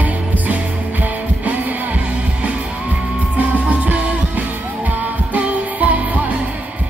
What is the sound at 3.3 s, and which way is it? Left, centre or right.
Music, right.